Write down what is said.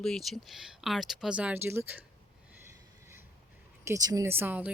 Için artı pazarcılık geçimini sağlıyor.